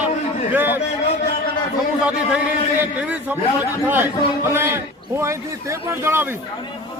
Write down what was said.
જે સમૂહ શાદી થઈ રહી છે તેવી સમૂહ શાદી થાય. અને હું અહીંથી તે પણ જણાવીશ.